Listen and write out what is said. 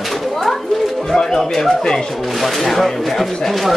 What? You might not be able to finish it all right now, you'll get upset.